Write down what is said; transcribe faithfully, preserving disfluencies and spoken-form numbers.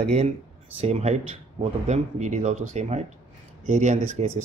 Again same height, both of them, B D is also same height. Area in this case is